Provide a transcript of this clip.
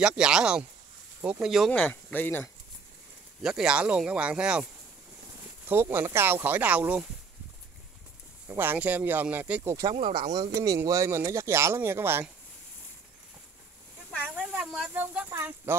Vất vả không? Thuốc nó vướng nè, đi nè. Vất vả luôn các bạn thấy không? Thuốc mà nó cao khỏi đầu luôn. Các bạn xem dòm nè, cái cuộc sống lao động ở cái miền quê mình nó vất vả lắm nha các bạn. Các bạn thấy là mệt không các bạn? Đó.